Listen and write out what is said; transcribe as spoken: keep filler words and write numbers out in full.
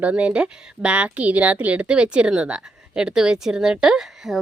കൊണ്ടുവന്നതിന്റെ ബാക്കി ഇതിനകത്തിൽ എടുത്ത് വെച്ചിരുന്നതാണ്. എടുത്ത് വെച്ചിരുന്നിട്ട്.